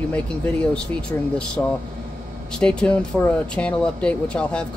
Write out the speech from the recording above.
Making videos featuring this saw. Stay tuned for a channel update, which I'll have